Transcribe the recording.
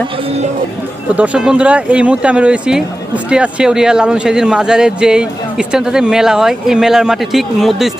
তো দর্শক বন্ধুরা, এই মুহূর্তে আমি রয়েছি কুষ্টিয়া ছেউরিয়া লালন সাঁইজির মাজারের যেই স্থানটাতে মেলা হয়, এই মেলার মাঠে ঠিক মধ্য।